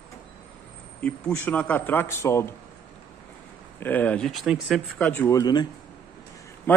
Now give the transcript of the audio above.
E puxo na catraca e soldo. É, a gente tem que sempre ficar de olho, né? Mas